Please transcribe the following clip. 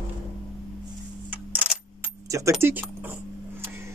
Tir tactique.